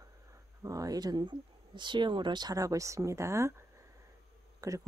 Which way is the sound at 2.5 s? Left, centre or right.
Right.